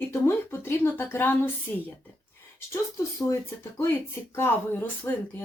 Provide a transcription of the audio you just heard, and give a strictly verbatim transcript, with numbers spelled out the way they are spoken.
І тому їх потрібно так рано сіяти. Що стосується такої цікавої рослинки,